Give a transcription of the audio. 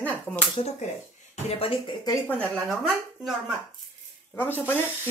Como vosotros queráis. Si le queréis ponerla normal, normal. Le vamos a poner.